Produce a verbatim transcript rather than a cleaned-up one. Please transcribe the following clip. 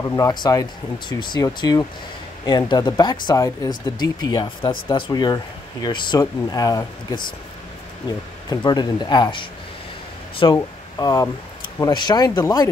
Monoxide into C O two, and uh, the back side is the D P F. That's that's where your your soot and uh, gets you know converted into ash. So um, when I shined the light